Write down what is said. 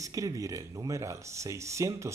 Escribir el numeral 600.